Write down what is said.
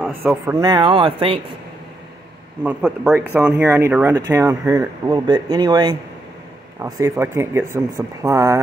So for now, I think I'm going to put the brakes on here. I need to run to town here a little bit anyway. I'll see if I can't get some supply.